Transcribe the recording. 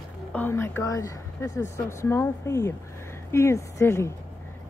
Oh my god, this is so small for you. You silly.